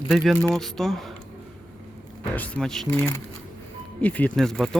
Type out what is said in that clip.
90. Теж смачні. І фітнес-батон.